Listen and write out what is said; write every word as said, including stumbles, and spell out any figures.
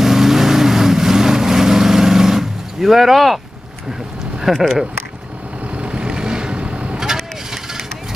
You let off.